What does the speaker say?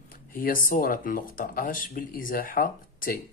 هي صورة النقطة H بالإزاحة T.